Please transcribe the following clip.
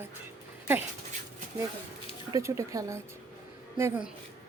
হ্যাঁ, দেখুন ছুটে ছুটে খেলা হচ্ছে, দেখুন।